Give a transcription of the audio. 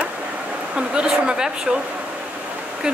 Want ik wil dus voor mijn webshop kunnen.